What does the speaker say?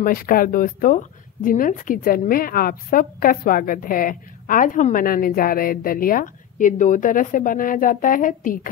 नमस्कार दोस्तों, जिनल्स किचन में आप सबका स्वागत है। आज हम बनाने जा रहे हैं दलिया। ये दो तरह से बनाया जाता है, तीखा।